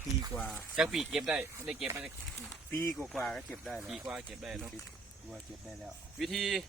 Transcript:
ปีกว่า จากปีเก็บได้ได้เก็บมาจาก ปีกว่าๆก็เก็บได้แล้ว ปีกว่าเก็บได้เนาะ ปีกว่าเก็บได้แล้ว วิธี